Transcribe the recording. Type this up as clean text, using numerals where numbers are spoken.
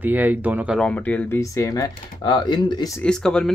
है, दोनों का रॉ मटेरियल भी सेम है। इस कवर में।